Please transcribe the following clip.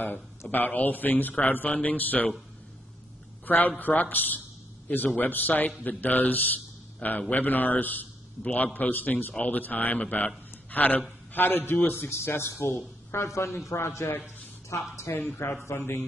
about all things crowdfunding. So CrowdCrux is a website that does webinars, blog postings all the time about how to do a successful crowdfunding project, top 10 crowdfunding